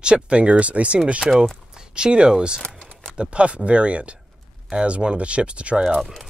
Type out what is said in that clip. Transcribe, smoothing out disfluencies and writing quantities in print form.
Chip Fingers, they seem to show Cheetos, the puff variant, as one of the chips to try out.